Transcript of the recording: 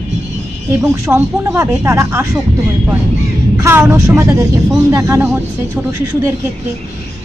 এবং সম্পূর্ণভাবে তারা আসক্ত হয়ে পড়ে। খাওয়ানোর সময় তাদেরকে ফোন দেখানো হচ্ছে ছোট শিশুদের ক্ষেত্রে।